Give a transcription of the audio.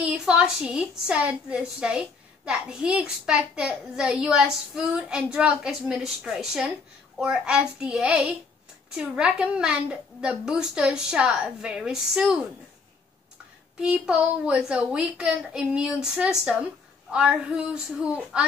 Fauci said Thursday that he expected the U.S. Food and Drug Administration, or FDA, to recommend the booster shot very soon. People with a weakened immune system are those who